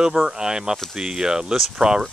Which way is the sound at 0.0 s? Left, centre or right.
Centre.